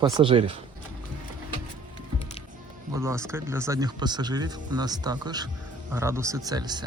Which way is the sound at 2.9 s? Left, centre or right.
Centre.